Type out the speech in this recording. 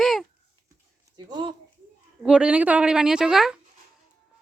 গরুর জন্য কি তরকারি বানিয়েছো গা?